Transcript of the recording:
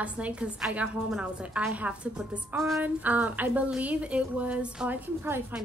Last night because I got home and I was like, I have to put this on. I believe it was, oh, I can probably find